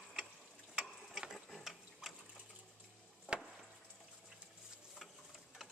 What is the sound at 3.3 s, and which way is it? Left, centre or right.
Chop, right.